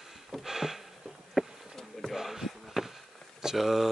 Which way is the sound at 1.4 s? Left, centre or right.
Centre.